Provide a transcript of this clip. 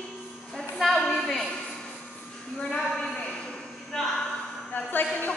That's not weaving. You are not weaving. She's not. That's like when you